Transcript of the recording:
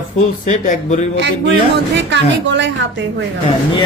Full set এক ভরির মধ্যে এক ভরির মধ্যে কানে, গলায়, হাতে হয়ে গেল। হ্যাঁ, নিয়ে।